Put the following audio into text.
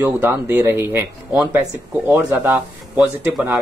योगदान दे रहे हैं, ऑन पैसिव को और ज्यादा पॉजिटिव बना।